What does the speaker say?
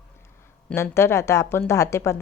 नंतर आता आपण 10 ते 15.